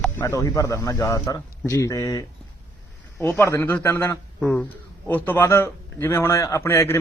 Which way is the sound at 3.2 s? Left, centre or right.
Left.